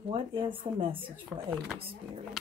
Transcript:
What is the message for Aries, Spirit?